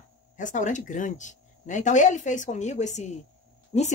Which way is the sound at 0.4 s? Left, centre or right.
Left.